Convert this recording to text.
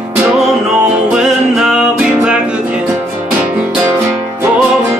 Don't know when I'll be back again. Oh.